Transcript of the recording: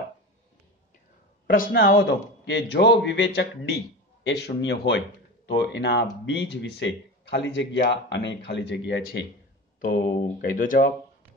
પ્રશ્ન આવો હતો કે જો વિવેચક ડી એ શૂન્ય હોય તો એના બીજ વિશે ખાલી જગ્યા અને ખાલી જગ્યા છે, તો કહી દો જવાબ.